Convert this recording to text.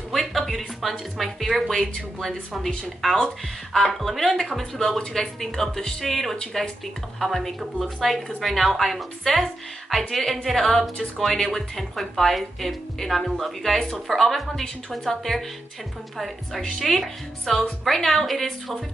With a beauty sponge, it's my favorite way to blend this foundation out. Let me know in the comments below what you guys think of the shade, what you guys think of how my makeup looks like, because right now I am obsessed. I did ended up just going in with 10.5 and I'm in love, you guys. So for all my foundation twins out there, 10.5 is our shade. So right now it is 12:15.